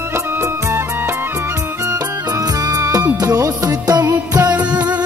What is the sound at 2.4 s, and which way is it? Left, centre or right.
Music, right.